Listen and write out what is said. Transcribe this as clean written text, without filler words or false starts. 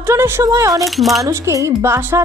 লকডাউনের সময় অনেক মানুষকেই বাসা।